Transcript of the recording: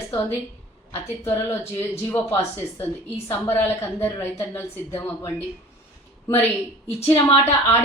చేస్తోంది. అతి త్వరలో జీవో పాస్ చేస్తుంది. ఈ సంబరాలకు అందరూ రైతన్నలు సిద్ధం అవ్వండి. మరి ఇచ్చిన మాట ఆడి.